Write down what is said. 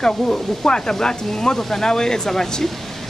Gukwata bwati mu motoka naweereza baki.